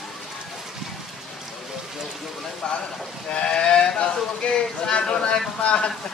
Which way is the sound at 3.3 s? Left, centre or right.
Left.